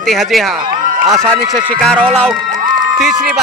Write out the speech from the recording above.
जी हाँ, आसानी से शिकार, ऑल आउट। तीसरी बार।